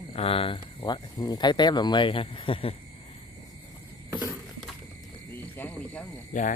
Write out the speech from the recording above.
À, quá, thấy tép là mê ha. Đi sáng đi sớm vậy. Dạ.